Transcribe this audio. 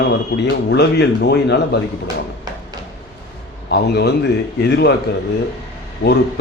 வரக்கூடிய உளவியல் நோயினால் பாதிக்கப்படுவாங்க. அவங்க வந்து எதிர்பார்க்கறது ஒரு.